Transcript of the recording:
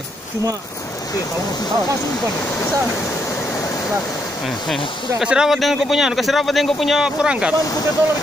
Cuma kalau langsung pasang bukan? Bisa. Kasih rapat dengan kau punya, kasih rapat dengan kau punya perangkat.